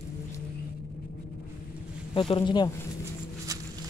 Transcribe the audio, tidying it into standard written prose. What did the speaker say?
Yo, turun sini yo.